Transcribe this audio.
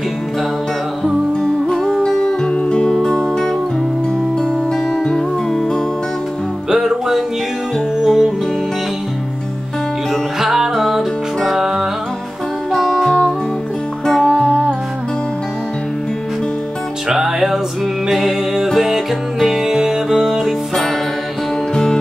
Out loud. But when you hold me near, you don't hide all the crowd. Trials may they can never define.